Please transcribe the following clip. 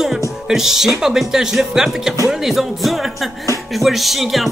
Le chien, pas même temps je le frappe, fait qu'il revole des ordures. Je vois le chien qui en